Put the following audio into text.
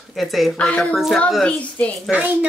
It's a like a fruit snack. I love these things. I know.